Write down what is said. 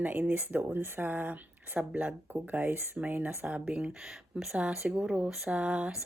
Nainis doon sa vlog ko, guys. May nasabing siguro sa